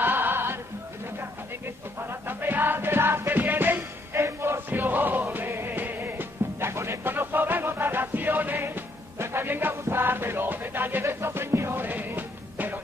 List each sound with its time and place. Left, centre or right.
0.0 s music: right
2.0 s music: right